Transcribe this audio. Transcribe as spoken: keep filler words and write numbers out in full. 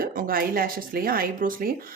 உங்கள் ஐ லேஷஸ்லேயும் ஐப்ரோஸ்லேயும்.